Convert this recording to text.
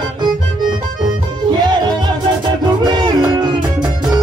Quieren hacerte sufrir.